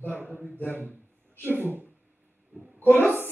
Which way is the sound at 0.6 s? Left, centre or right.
Left.